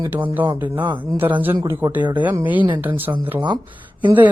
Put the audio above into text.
இங்கிட்டு வந்தோம் அப்படின்னா இந்த ரஞ்சன்குடி கோட்டையோடைய மெயின் என்ட்ரன்ஸ் வந்துடலாம். இந்த